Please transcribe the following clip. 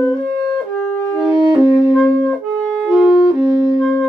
(no speech)